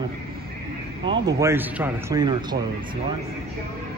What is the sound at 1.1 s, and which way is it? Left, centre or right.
Speech, centre.